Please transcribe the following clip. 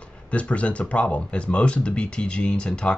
This presents a problem, as most of the BT genes and